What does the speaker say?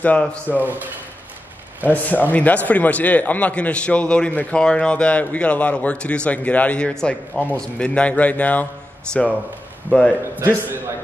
Stuff. So that's pretty much it. I'm not going to show loading the car and all that. We got a lot of work to do so I can get out of here. It's like almost midnight right now. So, but just like